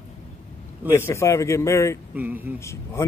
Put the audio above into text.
Listen, if I ever get married,